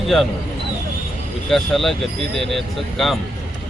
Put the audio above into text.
आणून विकासाला गती देण्याचं काम.